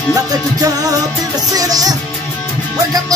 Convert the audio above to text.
Life at the job in the city. Wake up.